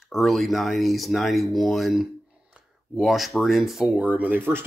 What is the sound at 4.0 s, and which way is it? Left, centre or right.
Speech, right.